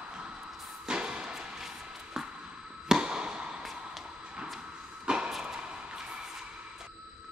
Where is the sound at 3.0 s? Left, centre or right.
Right.